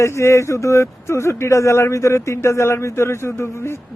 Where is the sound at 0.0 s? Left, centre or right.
Left.